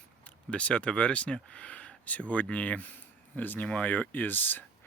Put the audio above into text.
10 вересня. Сьогодні знімаю із